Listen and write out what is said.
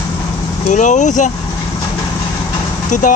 Tú lo usas. Tú estabas.